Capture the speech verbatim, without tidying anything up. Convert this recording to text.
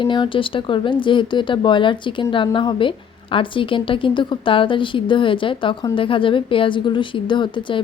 নেওয়ার চেষ্টা করবেন, যেহেতু এটা ব্রয়লার চিকেন রান্না হবে আর চিকেনটা কিন্তু খুব তাড়াতাড়ি সিদ্ধ হয়ে যায়। তখন দেখা যাবে পেঁয়াজগুলো সিদ্ধ হতে চাইবে।